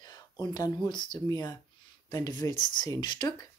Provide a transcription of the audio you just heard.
Und dann holst du mir, wenn du willst, 10 Stück.